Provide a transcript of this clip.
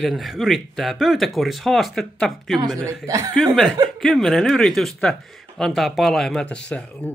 Yrittää pöytäkorishaastetta, 10 yritystä, antaa palaa ja mä tässä.